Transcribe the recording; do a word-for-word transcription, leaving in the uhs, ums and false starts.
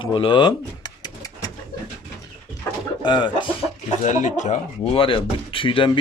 Oğlum. Evet. Güzellik ya. Bu var ya, bu tüyden bir